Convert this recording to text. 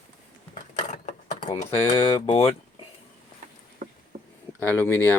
ผมซื้อบูชอลูมิเนียม